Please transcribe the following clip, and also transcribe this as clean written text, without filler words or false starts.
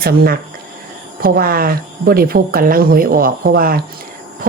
สำนัก เพราะว่าบ่ได้พบกันหลังหวยออก เพราะว่าพ